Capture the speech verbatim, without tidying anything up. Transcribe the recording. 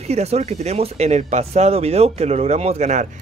Girasol que tenemos en el pasado video que lo logramos ganar.